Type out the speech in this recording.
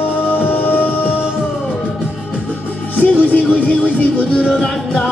쉬고 쉬고 쉬고 쉬고 들어간다.